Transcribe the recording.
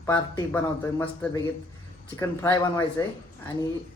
Party बनवतोय मस्तपैकी. Chicken fry बनवायचं आहे आणि.